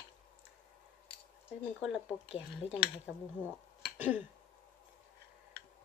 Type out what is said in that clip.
เฮ้ย มันคนละโปรแกรมหรือจั่งใดก็บ่ฮู้